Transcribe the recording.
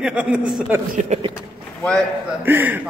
On the subject. What the?